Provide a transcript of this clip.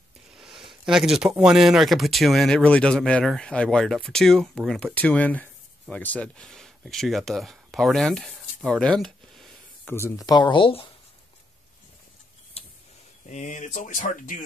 And I can just put one in or I can put two in. It really doesn't matter. I wired up for two. We're going to put two in. Like I said, make sure you got the powered end. Powered end goes into the power hole. And it's always hard to do